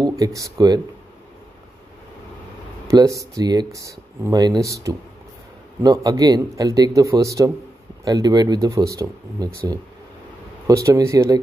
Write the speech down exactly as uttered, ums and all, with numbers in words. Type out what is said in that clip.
X square plus three x minus two. Now again I'll take the first term, I'll divide with the first term. Next first term is here like.